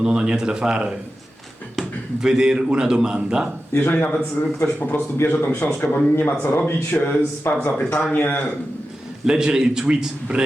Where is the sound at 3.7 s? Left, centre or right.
Left.